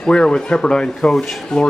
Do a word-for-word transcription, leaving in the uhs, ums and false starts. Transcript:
We are with Pepperdine coach Lori.